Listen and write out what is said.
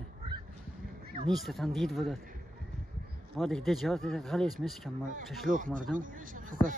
Нистатанд дид вудат. Баъд ик ди ҷат ғалес мис кам қишлоқ мардум фукат.